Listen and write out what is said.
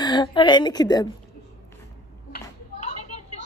غير نكذب.